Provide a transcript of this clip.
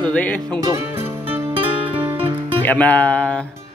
Dễ thông dụng. Em.